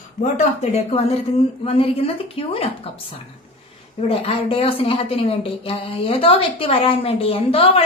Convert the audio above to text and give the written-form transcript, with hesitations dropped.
Bottom of the deck വന്നിരിക്കുന്നത് queen of cups ആണ്. ഇവിടെ ആരുടെയോ സ്നേഹത്തിന് വേണ്ടി, ഏതോ വ്യക്തി വരാൻ വേണ്ടി, എന്തോ.